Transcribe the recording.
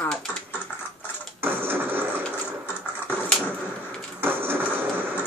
Hot.